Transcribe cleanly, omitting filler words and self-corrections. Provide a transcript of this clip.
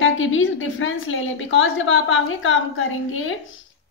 के बीच डिफरेंस ले लें, because जब आप आगे काम करेंगे।